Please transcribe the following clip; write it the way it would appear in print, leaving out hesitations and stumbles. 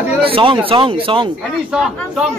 Song, song, song. Any song, song.